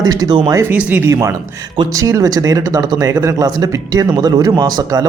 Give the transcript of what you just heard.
അധിഷ്ഠിതവുമായ fees രീതിയുമാണ്. കൊച്ചിയിൽ വെച്ച് നേരിട്ട് നടത്തുന്ന ഏകദിന ക്ലാസിന്റെ പിറ്റേന്ന് മുതൽ ഒരു മാസക്കാലം.